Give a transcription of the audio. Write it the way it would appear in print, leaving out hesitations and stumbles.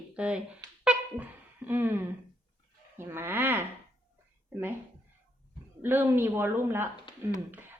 เลยแป๊ก เห็นไหม เห็นไหม เริ่มมี volume แล้ว